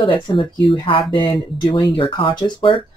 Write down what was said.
That some of you have been doing your conscious work.